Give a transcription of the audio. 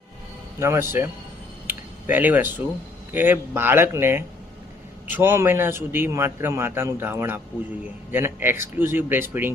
નમસ્તે. પહેલી વસ્તુ કે બાળકને 6 મહિના સુધી માત્ર માતાનું ધાવણ આપવું જોઈએ, જેને exclusive breast feeding.